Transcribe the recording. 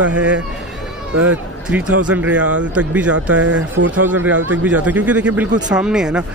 है 3000 रियाल तक भी जाता है, 4000 रियाल तक भी जाता है, क्योंकि देखिए बिल्कुल सामने है ना।